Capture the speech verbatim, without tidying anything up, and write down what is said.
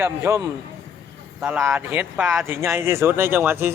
ยี่ยมชม ตลาดเห็ดป่าที่ใหญ่ที่สุดในจังหวัดศรี